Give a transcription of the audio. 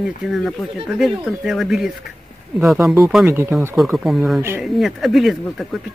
Стены на площадь Победы, там стоял обелиск. Да, там был памятник, я насколько помню, раньше. Нет, обелиск был такой.